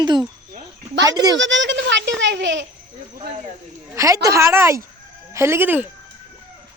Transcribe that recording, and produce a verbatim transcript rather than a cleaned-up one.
কিন্তু ফাটি কিন্তু ফাটি যাইবে। হ্যাঁ তো হারাই হেলে কি।